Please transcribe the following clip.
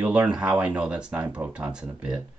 You'll learn how I know that's 9 protons in a bit.